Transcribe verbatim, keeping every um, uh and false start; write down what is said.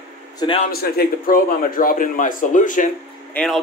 So now I'm just gonna take the probe, I'm gonna drop it into my solution, and I'll